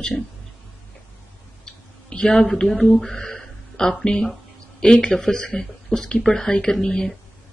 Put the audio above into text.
जाए। या वदूदू आपने एक लफ्ज़ है उसकी पढ़ाई करनी है।